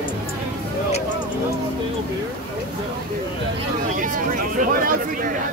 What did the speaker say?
What else would you